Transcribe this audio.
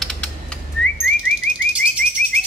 (no speech)